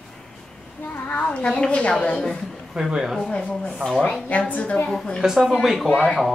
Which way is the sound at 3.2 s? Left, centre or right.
Centre.